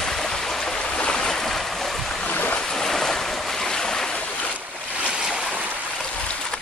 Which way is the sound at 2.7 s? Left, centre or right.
Centre.